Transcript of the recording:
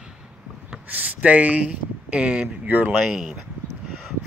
Stay in your lane.